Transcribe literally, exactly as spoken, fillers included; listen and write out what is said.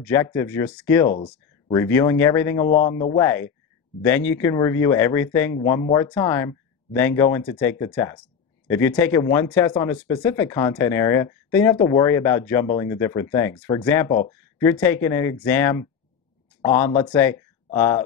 Objectives, your skills, reviewing everything along the way. Then you can review everything one more time, then go in to take the test. If you're taking one test on a specific content area, then you don't have to worry about jumbling the different things. For example, if you're taking an exam on, let's say, uh,